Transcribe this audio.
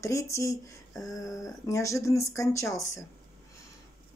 Третий неожиданно скончался.